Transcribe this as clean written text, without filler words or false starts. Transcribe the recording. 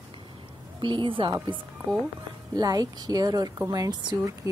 Please आप इसको like, share और कमेंट्स ज़रूर कीजिए।